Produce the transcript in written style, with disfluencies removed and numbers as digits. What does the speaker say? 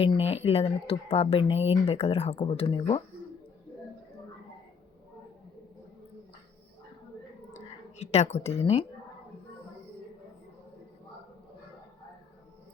ಎಣ್ಣೆ ಇಲ್ಲದಂದರೆ ತುಪ್ಪ, ಬೆಣ್ಣೆ ಏನು ಬೇಕಾದರೂ ಹಾಕೋಬೋದು ನೀವು. ಹಿಟ್ಟು ಹಾಕೋತಿದ್ದೀನಿ.